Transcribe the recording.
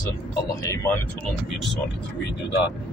Allah'a emanet olun. Bir sonraki videoda.